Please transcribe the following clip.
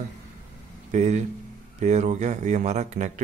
Pair हो गया, ये हमारा कनेक्टेड।